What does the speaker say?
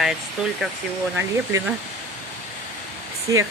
Столько всего налеплено. Всех.